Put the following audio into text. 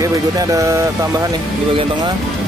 Oke, berikutnya ada tambahan nih di bagian tengah.